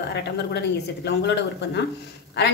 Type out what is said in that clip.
அரை டம்ளர் கூட நீங்கள் சேர்த்துக்கலாம், உங்களோட விருப்பம் தான். ஆனால்